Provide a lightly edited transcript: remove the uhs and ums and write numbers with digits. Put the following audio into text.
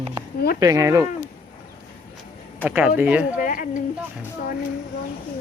เป็นไงลูก อากาศดีอะ โดนขู่ไปแล้วอันนึงตอนนึงโดนขู่